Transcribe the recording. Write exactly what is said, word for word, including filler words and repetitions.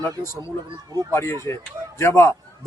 લગ્ન સમૂહ લગ્ન પૂરું પાડીએ છીએ, જેમાં.